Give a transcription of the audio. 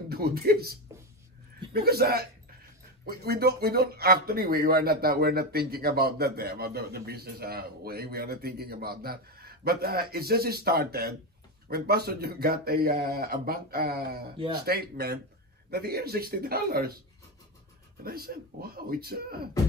Do this? Because we don't actually, we're not thinking about that, about the business way. We are not thinking about that. But it just started when Pastor John got a bank statement that he earned $60. And I said, "Wow, it's